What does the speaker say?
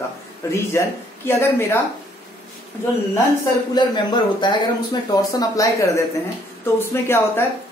Reason कि अगर मेरा जो non circular member होता है, अगर हम उसमें टॉर्सन अप्लाई कर देते हैं तो उसमें क्या होता है?